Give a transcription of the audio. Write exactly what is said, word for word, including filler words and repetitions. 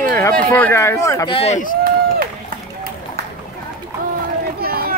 Happy fourth, guys. Happy fourth.